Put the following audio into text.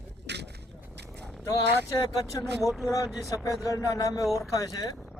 તો આ છે કચ્છનું મોટું રણ, જે સફેદ રણના નામે ઓળખાય છે.